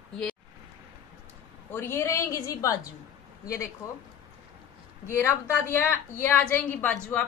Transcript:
ये। और ये रहेंगी जी बाजू, ये देखो घेरा बता दिया, ये आ जाएंगी बाजू।